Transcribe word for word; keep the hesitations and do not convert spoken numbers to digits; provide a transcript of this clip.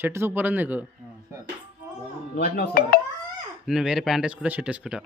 Shirt super ఉంది నీకు. నువ్వు అట్నే వస్తావు. నేను వేరే ప్యాంట్ వేసుకుంటా, షర్ట్ వేసుకుంటా.